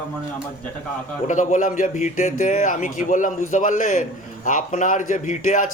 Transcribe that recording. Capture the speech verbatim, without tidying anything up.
মানে আমার জ্যাঠা কাকা। ওটা তো বললাম যে ভিটেতে, আমি কি বললাম বুঝতে পারলেন? আপনার যে ভিটে আছে।